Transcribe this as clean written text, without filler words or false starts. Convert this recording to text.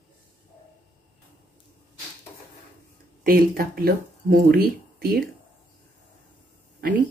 तेल तापलं, मोहरी, तीळ आणि